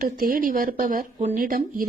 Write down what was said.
தேடி வருபவர் உன்னிடம்.